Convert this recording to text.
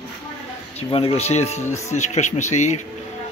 Do you want to go see it this Christmas Eve?